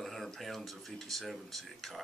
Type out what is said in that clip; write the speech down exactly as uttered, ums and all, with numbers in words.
hundred pounds of fifty-seven cent cotton.